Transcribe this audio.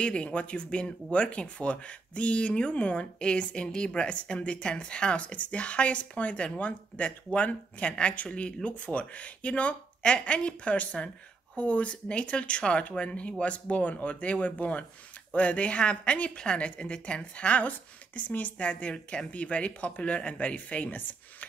What you've been working for. The new moon is in Libra. It's in the 10th house. It's the highest point that one can actually look for. You know, any person whose natal chart when he was born or they were born, they have any planet in the 10th house, this means that they can be very popular and very famous.